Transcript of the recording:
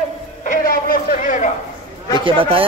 फिर आप लोग चढ़िएगा। देखिए बताया।